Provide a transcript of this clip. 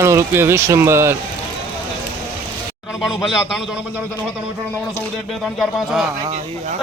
રૂપિયા 20 નંબર. 91 92 ભલે 93 94 95 96 97 98 99 14 1 2 3 4 5 6.